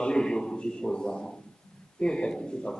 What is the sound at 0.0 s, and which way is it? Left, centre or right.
A man's voice, centre.